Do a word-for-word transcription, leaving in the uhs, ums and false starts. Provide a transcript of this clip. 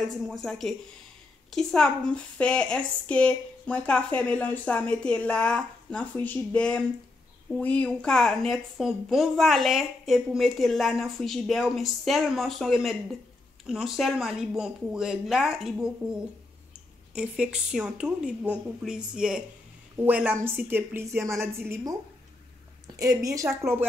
Di m konsa ke kisa pou m fè, èske mwen ka fè melanj sa mete la nan frijidè m? Wi, ou ka nèk fon bon valè e pou mete la nan frijidè ou, men sèlman son remèd, non sèlman li bon pou règ la, li bon pou enfeksyon tou, li bon pou plizyè, ou wè la m site plizyè maladi li bon. Ebyen, chak lè w.